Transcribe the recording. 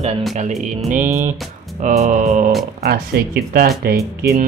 Dan kali ini AC kita Daikin